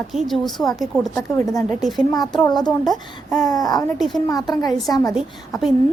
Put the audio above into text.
ആക്കി ജ്യൂസും ആക്കി കൊടുത്തൊക്കെ വിടുന്നുണ്ട്. ടിഫിൻ മാത്രം ഉള്ളതുകൊണ്ട് അവന് ടിഫിൻ മാത്രം കഴിച്ചാൽ മതി. അപ്പോൾ ഇന്ന്.